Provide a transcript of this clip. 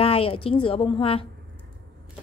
Gai ở chính giữa bông hoa.